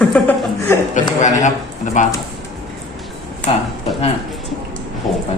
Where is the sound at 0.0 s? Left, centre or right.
Centre.